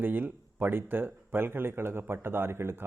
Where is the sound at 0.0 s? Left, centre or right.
Right.